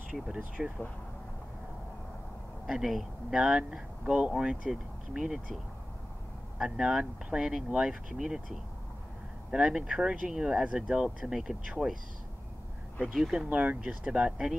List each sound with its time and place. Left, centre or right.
0.6 s speech: centre
2.6 s speech: centre
6.6 s speech: centre
9.5 s speech: centre
13.1 s speech: centre
13.5 s speech: right